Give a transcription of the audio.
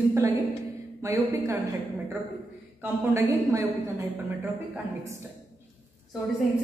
Simple ಆಗಿ myopic and hypermetropic, compound ಆಗಿ myopic and hypermetropic and mixed. So what is the